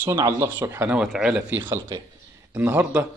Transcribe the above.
صنع الله سبحانه وتعالى في خلقه. النهاردة.